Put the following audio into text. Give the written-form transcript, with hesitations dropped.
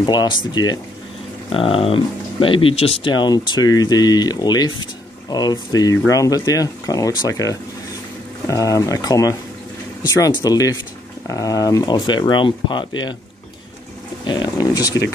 Blasted yet. Maybe just down to the left of the round bit there. Kind of looks like a comma. Just round to the left of that round part there. Yeah, let me just get a